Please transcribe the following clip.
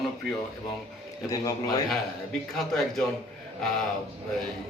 জনপ্রিয় এবং বাবলু ভাই। হ্যাঁ, বিখ্যাত একজন এই।